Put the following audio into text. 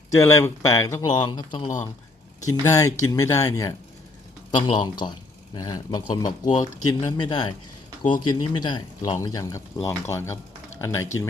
เจออะไรแปลกๆต้องลองครับต้องลองกินได้กินไม่ได้เนี่ย ต้องลองก่อนนะฮะบางคนบอกกลัวกินนั้นไม่ได้ กลัวกินนี้ไม่ได้ ลองหรือยังครับ ลองก่อนครับ อันไหนกิน